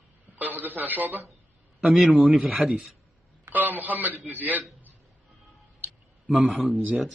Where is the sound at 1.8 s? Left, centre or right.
Centre.